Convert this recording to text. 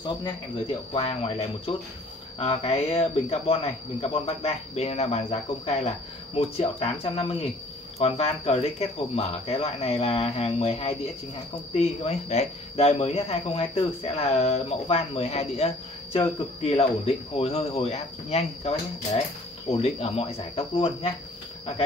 Shop nhé, em giới thiệu qua ngoài lề một chút. Cái bình carbon này, bình carbon Bắc Đai, bên em là bán giá công khai là 1.850.000. Còn van cricket hộp mở, cái loại này là hàng 12 đĩa chính hãng công ty các bác nhé. Đấy, đời mới nhất 2024 sẽ là mẫu van 12 đĩa chơi cực kỳ là ổn định, hồi hơi hồi áp nhanh các bác nhé. Đấy, ổn định ở mọi giải tốc luôn nhé. Cái